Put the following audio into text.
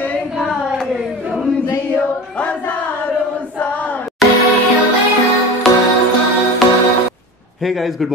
Hey guys, good.